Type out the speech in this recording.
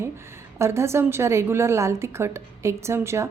अर्धा चमचा रेग्युलर लाल तिखट, 1 चमचा.